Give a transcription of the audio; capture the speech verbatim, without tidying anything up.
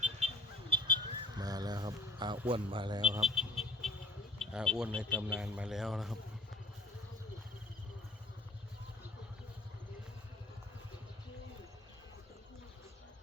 มาแล้วครับ อาอ้วนมาแล้วครับ อาอ้วนในตำนานมาแล้วนะครับ